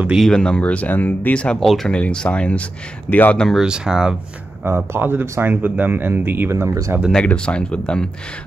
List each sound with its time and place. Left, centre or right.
0.2 s speech: centre; by 1.3 s left
1.3 s speech: centre
1.6 s speech: centre
1.9 s speech: centre
3.5 s speech: centre
4.6 s speech: right
6.5 s speech: right
7.1 s speech: centre